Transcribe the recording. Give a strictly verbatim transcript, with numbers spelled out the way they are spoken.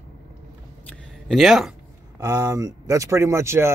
And yeah, um, that's pretty much uh,